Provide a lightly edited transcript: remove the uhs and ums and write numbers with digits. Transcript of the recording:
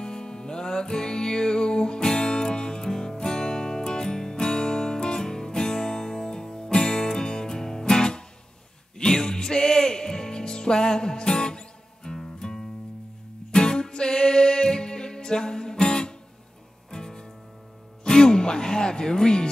Another you. You take your sweaters, you take your time. You might have your reasons.